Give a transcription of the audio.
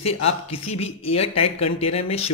इसे आप किसी भी air tight container में।